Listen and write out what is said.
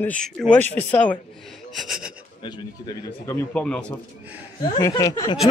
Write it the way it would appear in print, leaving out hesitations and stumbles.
Ouais, je fais ça, ouais. Eh, je vais niquer ta vidéo. C'est comme YouPorn mais en soft.